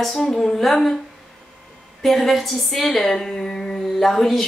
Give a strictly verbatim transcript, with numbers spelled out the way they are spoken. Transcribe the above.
Façon dont l'homme pervertissait la, la religion.